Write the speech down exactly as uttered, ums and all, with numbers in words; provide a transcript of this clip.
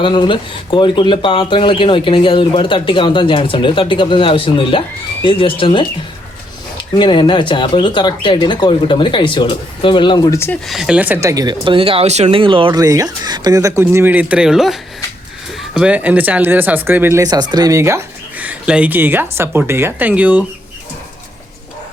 നമ്മൾ കോഴിക്കൂട്ടിലെ പാത്രങ്ങളൊക്കെയാണ് വയ്ക്കണമെങ്കിൽ അത് ഒരുപാട് തട്ടിക്കമത്താൻ ചാൻസ് ഉണ്ട്. തട്ടിക്കമത്താൻ ആവശ്യമൊന്നുമില്ല. ഇത് ജസ്റ്റ് ഒന്ന് ഇങ്ങനെ തന്നെ വെച്ചാൽ അപ്പോൾ ഇത് കറക്റ്റായിട്ട് തന്നെ കോഴിക്കുട്ടന്മാർ കഴിച്ചോളും. അപ്പോൾ വെള്ളം കുടിച്ച് എല്ലാം സെറ്റാക്കി തരും. അപ്പോൾ നിങ്ങൾക്ക് ആവശ്യമുണ്ടെങ്കിൽ നിങ്ങൾ ഓർഡർ ചെയ്യുക. അപ്പോൾ ഇന്നത്തെ കുഞ്ഞു വീഡിയോ ഇത്രയേ ഉള്ളൂ. അപ്പോൾ എന്റെ ചാനൽ ഇതുവരെ സബ്സ്ക്രൈബ് ചെയ്തില്ലെങ്കിൽ സബ്സ്ക്രൈബ് ചെയ്യുക, ലൈക്ക് ചെയ്യുക, സപ്പോർട്ട് ചെയ്യുക. Thank.